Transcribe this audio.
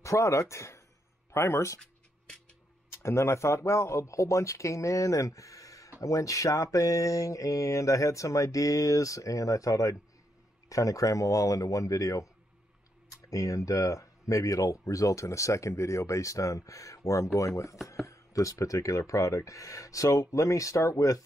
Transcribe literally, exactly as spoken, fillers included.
Product, primers. And then I thought, well, a whole bunch came in and I went shopping and I had some ideas and I thought I'd kind of cram them all into one video. And uh, maybe it'll result in a second video based on where I'm going with this particular product. So let me start with